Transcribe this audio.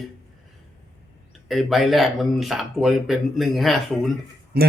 ไอ้ใบแรกมันสามตัวเป็น150